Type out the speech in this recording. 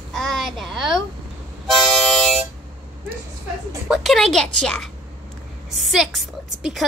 No. What can I get ya? Sixlets, because